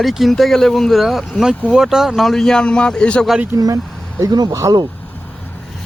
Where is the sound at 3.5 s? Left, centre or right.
Right.